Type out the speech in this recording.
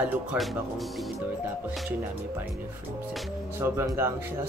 Alucarb akong tinidor, tapos Tsunami Pioneer frame set. Sobrang gang siya.